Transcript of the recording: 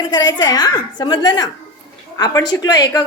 करायचं आहे. हां, समजलं ना? आपण शिकलो एक.